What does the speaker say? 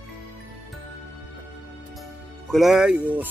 回来有。